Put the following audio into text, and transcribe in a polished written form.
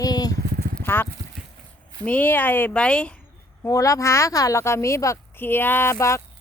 นี่ผัก มีไอ้ใบโหระพาค่ะ แล้วก็มีบักเขือบัก